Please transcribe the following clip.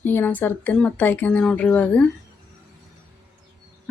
ಈಗ ನಾನು ಸರ್ತೀನಿ ಮತ್ತೆ ಹಾಕ್ಯಂದೆ ನೋಡ್ರಿ ಇವಾಗ.